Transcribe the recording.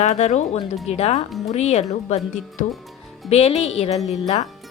ಆದರೂ ಒಂದು ಗಿಡ ಮುರಿಯಲು ಬಂದಿತ್ತು. ಬೇಲಿ ಇರಲಿಲ್ಲ.